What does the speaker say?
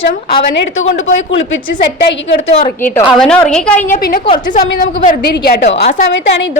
അവനെ എടുത്തു കൊണ്ടുപോയി കുളിപ്പിച്ച് സെറ്റാക്കി കൊടുത്ത് ഉറക്കിട്ടോ. അവൻ ഉറങ്ങി കഴിഞ്ഞാൽ പിന്നെ കുറച്ച് സമയം നമുക്ക് വെറുതെ ഇരിക്കാട്ടോ. ആ സമയത്താണ്.